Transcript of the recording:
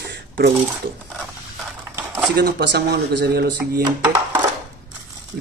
producto. Así que nos pasamos a lo que sería lo siguiente.